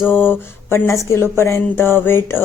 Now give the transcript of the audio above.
जो 50 किलोपर्यंत वेट.